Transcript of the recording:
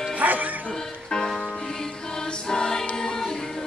Because I knew you.